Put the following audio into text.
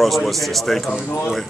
For us was to stay.